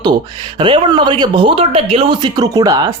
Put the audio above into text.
ರೇವಣ್ಣವರಿಗೆ ಬಹುದೊಡ್ಡ ಗೆಲುವು ಸಿಕ್ಕರೂ ಕೂಡ.